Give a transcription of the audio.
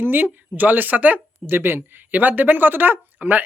দিন জলের সাথে দেবেন। এবার দেবেন কতটা? আপনার।